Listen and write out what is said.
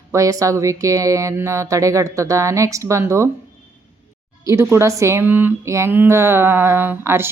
ವಯಸ್ಸಾಗುವಿಕೆಯನ್ನು ತಡೆಗಟ್ತದ. Next ಬಂದು ಇದು ಕೂಡ ಸೇಮ್ ಹೆಂಗೆ.